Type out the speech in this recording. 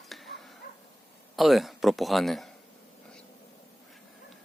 Але про погане.